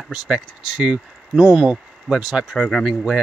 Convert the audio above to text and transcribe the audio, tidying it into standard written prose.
Respect to normal website programming where